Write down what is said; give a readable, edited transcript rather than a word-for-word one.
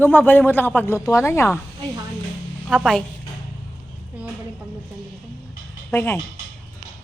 Mabalin mo lang ang paglutuan na niya. Ay, haan. Apay. Nga balin paglutuan dito. Apay ngay.